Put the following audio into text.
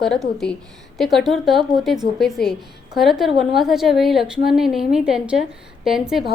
करत होती. ते कठोर तप होते झोपेचे. खरं तर वनवासाच्या वेळी लक्ष्मणने नेहमी त्यांचे.